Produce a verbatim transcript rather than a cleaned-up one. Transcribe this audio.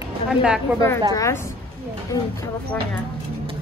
I'm back. We're both back. Dress in California.